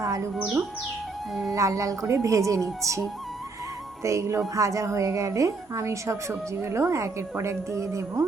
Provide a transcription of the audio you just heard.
আলুগুলো লাল লাল করে ভেজে নিচ্ছি। তো এইগুলো ভাজা হয়ে গেলে আমি সব সবজিগুলো একের পর এক দিয়ে দেব।